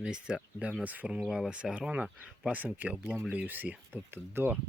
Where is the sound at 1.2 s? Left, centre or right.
Centre.